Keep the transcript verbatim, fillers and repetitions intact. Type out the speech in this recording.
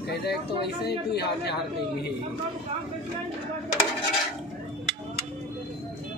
कहते एक तो वैसे ही दुई हाथ हार गई है।